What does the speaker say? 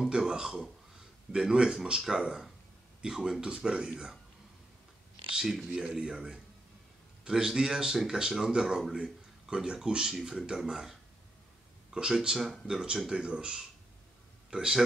Monte Bajo, de nuez moscada y juventud perdida. Silvia Eliade. 3 días en caserón de roble con jacuzzi frente al mar. Cosecha del 82. Reserva.